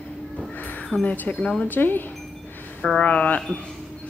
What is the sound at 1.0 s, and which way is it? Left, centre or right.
Speech, left.